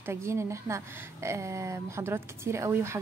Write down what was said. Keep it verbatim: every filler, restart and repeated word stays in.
محتاجين ان إحنا آه، محاضرات كتير قوي وحاجات.